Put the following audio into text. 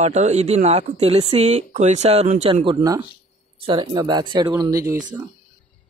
Water. ఇది నాకు తెలిసి కోయిల్సాగర్ నుంచి అనుకుంటున్నా. సరే, ఇంకా బ్యాక్ సైడ్ కూడా ఉంది చూపిస్తా.